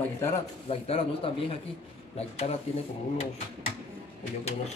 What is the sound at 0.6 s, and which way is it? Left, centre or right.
Speech, left.